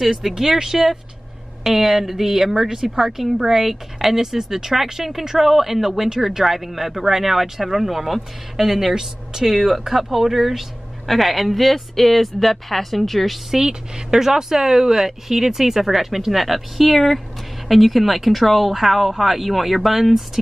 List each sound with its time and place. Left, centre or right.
0.0 s speech: centre
8.9 s speech: centre
13.5 s speech: centre